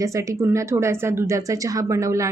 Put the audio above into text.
त्यासाठी पुन्हा थोडासा दुधाचा चहा बनवला.